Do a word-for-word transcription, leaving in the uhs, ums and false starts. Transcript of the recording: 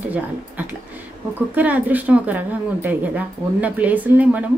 చాలు. అట్లా ఒక్కొక్కరి అదృష్టం ఒక రకంగా ఉంటుంది కదా. ఉన్న ప్లేసులనే మనం.